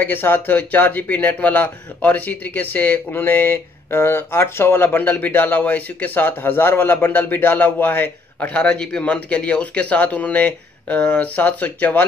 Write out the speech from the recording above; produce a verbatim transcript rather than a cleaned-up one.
के साथ चार G B net वाला, और इसी तरीके से उन्होंने आठ सौ वाला बंडल भी डाला हुआ है। इसी के साथ हज़ार वाला बंडल भी डाला हुआ है अठारह G B month के लिए। उसके साथ उन्होंने सात सौ चवालीस।